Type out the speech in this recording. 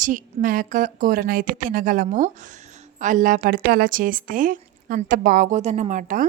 మేక కూరనైతే తినగలము. అలా పడితే అలా చేస్తే అంత బాగోదన్నమాట.